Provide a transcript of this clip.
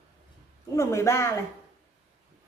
Cũng là 13 này.